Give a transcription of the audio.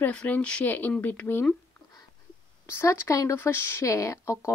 Preference share in between. Such kind of a share.